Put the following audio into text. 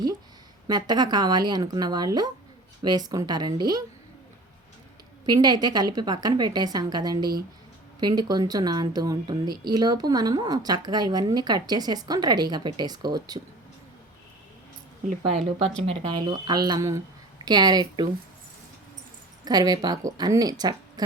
మెత్తగా కావాలి అనుకున్న వాళ్ళు వేసుకుంటారండి. పిండి అయితే కలిపి పక్కన పెట్టేసాం కదండి. పిండి కొంచెం నానుతూ ఉంటుంది. ఈలోపు మనము చక్కగా ఇవన్నీ కట్ చేసేసుకొని రెడీగా పెట్టేసుకోవచ్చు. ఉల్లిపాయలు, పచ్చిమిరకాయలు, అల్లము, క్యారెట్టు, కరివేపాకు అన్నీ చక్కగా.